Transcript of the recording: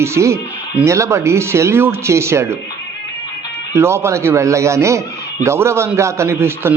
తీసి నిలబడి సెల్యూట్ చేశాడు. లోపలికి వెళ్ళగానే గౌరవంగా కనిపిస్తున్న.